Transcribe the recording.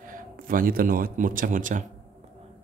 Và như tôi nói, 100%.